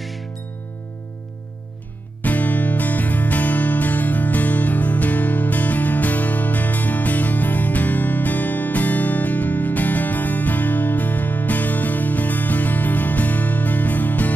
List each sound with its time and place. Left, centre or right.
2.2 s music: left